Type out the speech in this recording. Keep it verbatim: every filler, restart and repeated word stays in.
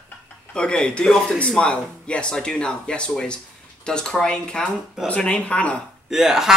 Okay, do you often smile? Yes, I do now. Yes, always. Does crying count? What was her name? Hannah. Yeah.